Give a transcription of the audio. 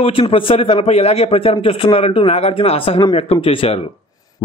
వచ్చిన ప్రతిసారి తనపై ఇలాగే ప్రచారం చేస్తున్నారంటూ నాగార్జున అసహనం వ్యక్తం చేశారు.